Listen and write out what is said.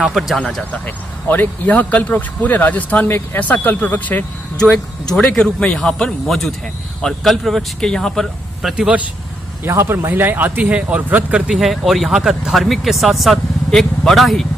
यहाँ पर जाना जाता है। और एक यह कल्पवृक्ष पूरे राजस्थान में एक ऐसा कल्पवृक्ष है जो एक जोड़े के रूप में यहाँ पर मौजूद है। और कल्पवृक्ष के यहाँ पर प्रतिवर्ष यहाँ पर महिलाएं आती हैं और व्रत करती हैं और यहाँ का धार्मिक के साथ साथ एक बड़ा ही।